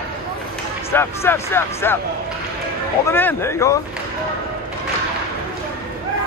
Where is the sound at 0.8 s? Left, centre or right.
Centre.